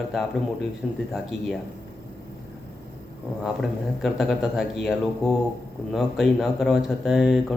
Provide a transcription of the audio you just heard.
કરતાં આપણે મોટિવેશનથી થાકી ગયા. આપણે મહેનત કરતાં કરતાં થાકી ગયા. લોકો ન કંઈ ન કરવા છતાંય.